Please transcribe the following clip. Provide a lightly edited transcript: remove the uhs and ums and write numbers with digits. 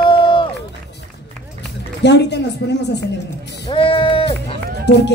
Ya ahorita nos ponemos a celebrar. Porque